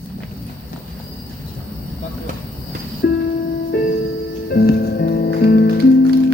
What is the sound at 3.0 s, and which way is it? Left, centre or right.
Music, left.